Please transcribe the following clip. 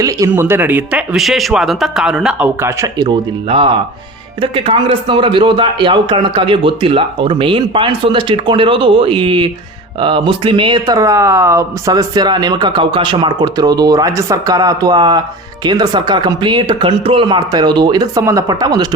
ಇನ್ನು ಮುಂದೆ ನಡೆಯುತ್ತೆ. ವಿಶೇಷವಾದಂಥ ಕಾನೂನಿನ ಅವಕಾಶ ಇರೋದಿಲ್ಲ. ಇದಕ್ಕೆ ಕಾಂಗ್ರೆಸ್ನವರ ವಿರೋಧ ಯಾವ ಕಾರಣಕ್ಕಾಗಿ ಗೊತ್ತಿಲ್ಲ. ಅವರು ಮೇಯ್ನ್ ಪಾಯಿಂಟ್ಸ್ ಒಂದಷ್ಟು ಇಟ್ಕೊಂಡಿರೋದು ಈ ಮುಸ್ಲಿಮೇತರ ಸದಸ್ಯರ ನೇಮಕಕ್ಕೆ ಅವಕಾಶ ಮಾಡಿಕೊಡ್ತಿರೋದು, ರಾಜ್ಯ ಸರ್ಕಾರ ಅಥವಾ ಕೇಂದ್ರ ಸರ್ಕಾರ ಕಂಪ್ಲೀಟ್ ಕಂಟ್ರೋಲ್ ಮಾಡ್ತಾ ಇರೋದು, ಇದಕ್ಕೆ ಸಂಬಂಧಪಟ್ಟ ಒಂದಷ್ಟು.